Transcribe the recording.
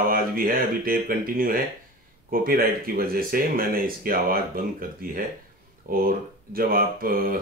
आवाज़ भी है, अभी टेप कंटिन्यू है, कॉपीराइट की वजह से मैंने इसकी आवाज़ बंद कर दी है। और जब आप